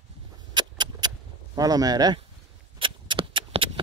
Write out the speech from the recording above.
Valamerre.